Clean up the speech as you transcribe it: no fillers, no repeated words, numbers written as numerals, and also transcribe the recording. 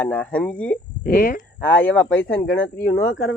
સમજી? હે? હા, એવા પૈસાની ગણતરીઓ ન કરવા.